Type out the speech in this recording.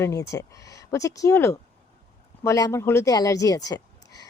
নিয়েছে। বলছে কি হলো? বলে আমার হলুদে অ্যালার্জি আছে।